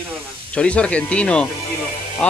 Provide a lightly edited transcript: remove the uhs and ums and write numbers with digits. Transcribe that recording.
Chorizo argentino.